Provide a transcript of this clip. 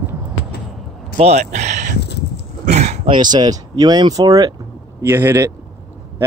But like I said, you aim for it, you hit it.